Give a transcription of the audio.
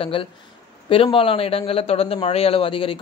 பெரும்பாலான இடங்களில் தொடர்ந்து மழை அளவு அதிகரிக்கும்.